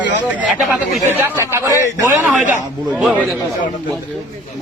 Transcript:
Accá, bade tui just ekka gorí boi na hoi za. Boi, boi za.